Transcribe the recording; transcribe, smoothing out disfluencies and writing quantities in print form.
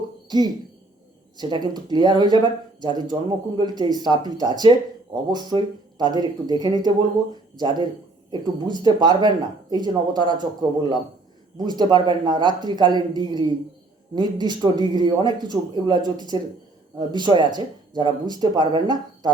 কি সেটা কিন্তু ক্লিয়ার হয়ে যাবেন। যাদের জন্মকুণ্ডলিতে এই শ্রাপিত আছে অবশ্যই তাদের একটু দেখে নিতে বলবো। যাদের একটু বুঝতে পারবেন না, এই যে নবতারা চক্র বললাম, বুঝতে পারবেন না, রাত্রিকালীন ডিগ্রি, নির্দিষ্ট ডিগ্রি, অনেক কিছু এগুলো জ্যোতিষের বিষয় আছে, যারা বুঝতে পারবেন না তারা।